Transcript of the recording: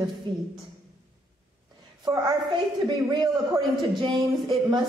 Defeat. For our faith to be real, according to James, it must